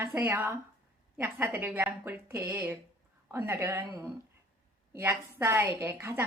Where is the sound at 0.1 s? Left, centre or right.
Right.